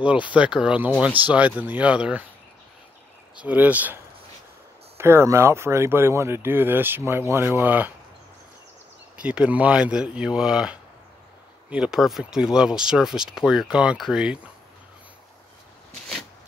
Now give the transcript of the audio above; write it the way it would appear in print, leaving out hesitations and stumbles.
A little thicker on the one side than the other. So it is paramount for anybody wanting to do this. You might want to keep in mind that you need a perfectly level surface to pour your concrete.